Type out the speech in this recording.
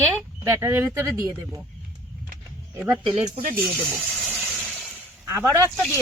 ব্যাটারের ভেতরে দিয়ে দেব। এবার তেলের পুরে দিয়ে দেব। আবারও একটা দিয়ে।